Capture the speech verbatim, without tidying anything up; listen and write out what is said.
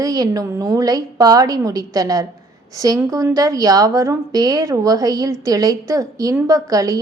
என்னும் நூலைப் பாடி முடித்தனர். செங்குந்தர் யாவரும் பேருவகையில் திளைத்து இன்பக்.